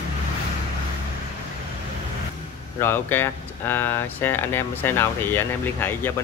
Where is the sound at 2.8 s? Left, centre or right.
Centre.